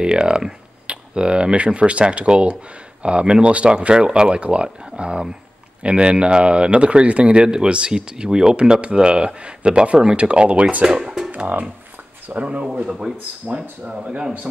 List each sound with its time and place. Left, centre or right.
0.0 s speech: right
10.9 s music: centre
12.3 s speech: right
12.6 s a man's voice: centre